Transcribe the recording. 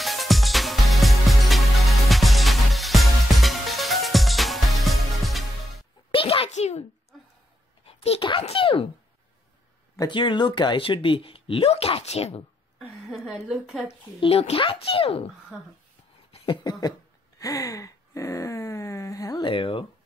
Pikachu! Pikachu! But you're Luca. It should be Lukachu. Look at you. Lukachu! Hello.